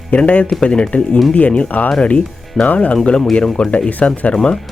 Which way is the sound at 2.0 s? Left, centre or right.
Left.